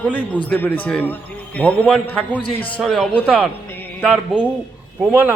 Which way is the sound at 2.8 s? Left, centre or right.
Centre.